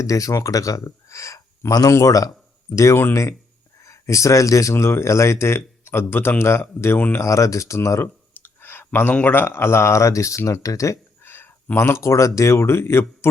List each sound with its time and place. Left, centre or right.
0.0 s speech: left
2.7 s speech: left
7.2 s speech: left
8.3 s clicking: left
9.3 s speech: left
11.2 s speech: left